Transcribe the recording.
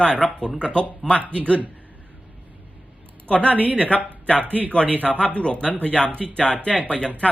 ได้รับผลกระทบมากยิ่งขึ้น ก่อนหน้านี้เนี่ยครับจากที่กรณีสหภาพยุโรปนั้นพยายามที่จะแจ้งไปยังชาติ